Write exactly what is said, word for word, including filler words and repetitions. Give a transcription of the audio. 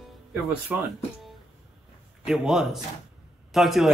It was fun. It was. Talk to you later.